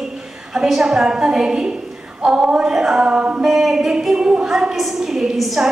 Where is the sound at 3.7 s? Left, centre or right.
Centre.